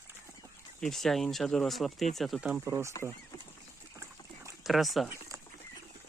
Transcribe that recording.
І вся інша доросла птиця, то там просто краса.